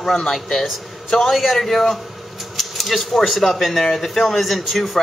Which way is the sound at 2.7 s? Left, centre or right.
Centre.